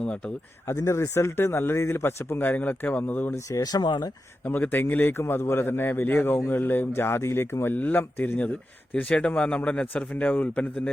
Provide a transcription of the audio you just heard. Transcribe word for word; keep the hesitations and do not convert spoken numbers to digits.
നട്ടത്. അതിന്റെ റിസൾട്ട് നല്ല രീതിയിൽ പച്ചപ്പും കാര്യങ്ങളൊക്കെ വന്നതുകൊണ്ട് ശേഷമാണ് നമുക്ക് തെങ്ങിലേക്കും അതുപോലെ തന്നെ വലിയ കവുങ്ങുകളിലേക്കും ജാതിയിലേക്കും എല്ലാം തിരിഞ്ഞത്. തീർച്ചയായിട്ടും ആ നമ്മുടെ നെറ്റ്സർഫിന്റെ ഒരു ഉൽപ്പന്നത്തിന്റെ.